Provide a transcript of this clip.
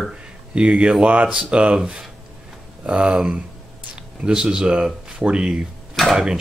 You get lots of, this is a 45-inch.